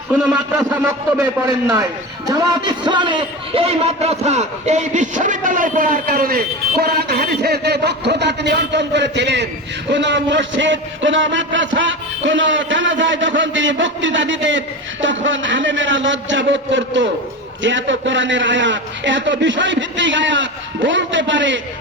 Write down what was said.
কোন মাদ্রাসা মক্তবে পড়েন নাই। জামাত ইসলামে এই মাদ্রাসা, এই বিশ্ববিদ্যালয় পড়ার কারণে কোরআন হাদিসের যে দক্ষতা তিনি অর্জন করেছিলেন, কোন মসজিদ, কোন মাদ্রাসা, কোন জানাজায় যখন তিনি বক্তৃতা দিতেন তখন আলেমেরা লজ্জা বোধ করত যে এত কোরআনের আয়াত, এত বিষয় ভিত্তিক আয়াত বলতে পারে।